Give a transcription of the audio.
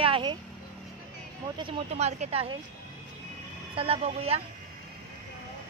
आहे, मोठेच मोठे मार्केट आहे. चला बघूया.